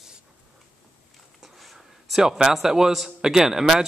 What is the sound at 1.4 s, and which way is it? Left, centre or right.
A man's voice, centre.